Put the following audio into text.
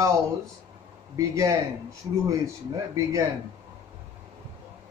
House began, শুরু হয়েছিল, began.